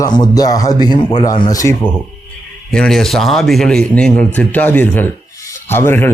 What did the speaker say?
முத்த அஹதிஹிம் வலா நசீஃபஹு. என்னுடைய சஹாபிகளை நீங்கள் திட்டாதீர்கள், அவர்கள்